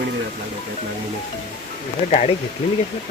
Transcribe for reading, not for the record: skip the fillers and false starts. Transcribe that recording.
त्यातला डोक्यात नागमणी असते. गाडी घेतलेली कशाला?